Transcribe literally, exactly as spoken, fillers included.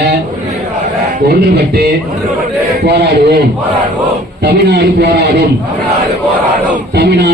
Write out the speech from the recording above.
ஒன்றுபட்டு போராடுவோம். தமிழ்நாடு போராடும். தமிழ்நாடு.